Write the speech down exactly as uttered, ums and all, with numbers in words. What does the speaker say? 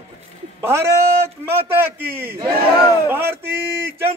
भारत माता की, भारतीय।